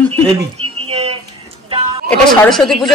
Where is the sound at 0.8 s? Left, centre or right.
Right.